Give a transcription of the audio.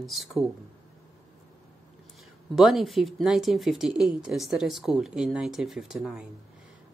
School. Born in 1958 and started school in 1959.